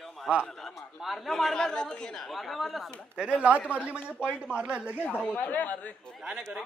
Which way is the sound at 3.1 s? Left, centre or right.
Right.